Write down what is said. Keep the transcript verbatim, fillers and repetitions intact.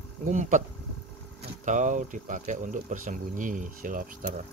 ngumpet atau dipakai untuk bersembunyi si lobster.